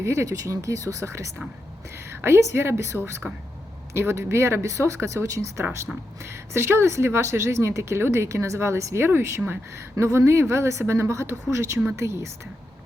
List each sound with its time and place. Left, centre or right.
0.0 s speech: right